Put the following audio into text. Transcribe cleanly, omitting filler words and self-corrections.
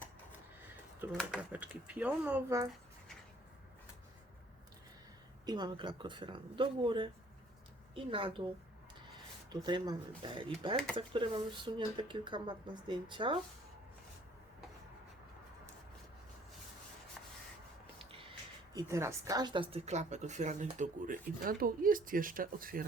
Tu mamy klapeczki pionowe. I mamy klapkę otwieraną do góry i na dół. Tutaj mamy belly band, za które mamy wsunięte kilka mat na zdjęcia. I teraz każda z tych klapek otwieranych do góry i na dół jest jeszcze otwierana.